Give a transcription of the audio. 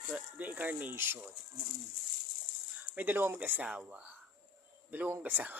Reincarnation. May dalawang mag-asawa. Dalawang mag-asawa.